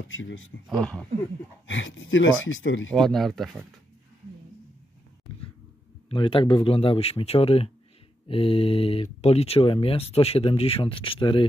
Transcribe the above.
Przywiózł. Aha. Tyle z historii. Ładny artefakt. No i tak by wyglądały śmieciory. Policzyłem je. 174.